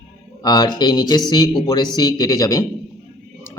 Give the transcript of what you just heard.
আর এই নিচের সি উপরের সি কেটে যাবে।